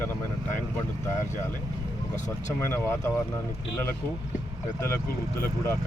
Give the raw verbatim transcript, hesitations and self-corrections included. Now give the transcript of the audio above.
Tank bund తయారు చేయాలి. ఒక స్వచ్ఛమైన వాతావరణాన్ని పిల్లలకు, పెద్దలకు, వృద్ధులకు కూడా.